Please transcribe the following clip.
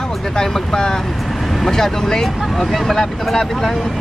Huwag na tayo magpa masyadong late. Okay, malapit na malapit lang.